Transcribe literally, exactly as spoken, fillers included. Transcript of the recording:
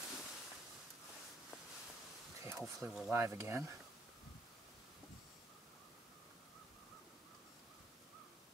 Okay, hopefully we're live again.